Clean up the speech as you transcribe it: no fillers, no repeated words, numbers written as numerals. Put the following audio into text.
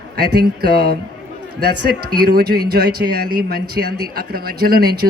I think that's it. ఈరోజు enjoy చేయాలి మంచి అంది. అక్కడ మధ్యలో నేను.